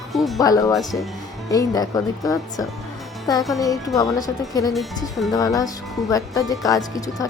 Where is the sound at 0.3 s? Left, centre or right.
Centre.